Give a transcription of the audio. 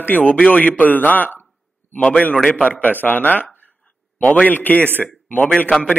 உபயோகிப்பது தான் மொபைலினுடைய பர்பஸ். ஆனா mobile case, mobile company.